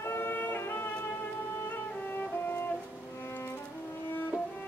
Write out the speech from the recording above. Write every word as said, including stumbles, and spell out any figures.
(no speech)